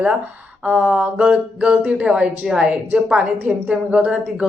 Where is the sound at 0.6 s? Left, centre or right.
Right.